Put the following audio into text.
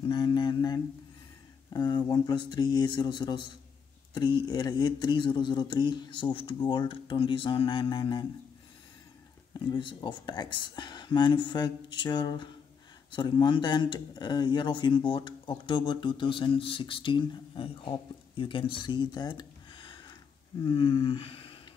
999, OnePlus 3 A003 A3003 soft gold 27,999 inclusive of tax. Manufacture, sorry, month and year of import October 2016. I hope you can see that.